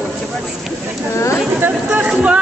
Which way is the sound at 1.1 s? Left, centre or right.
Left.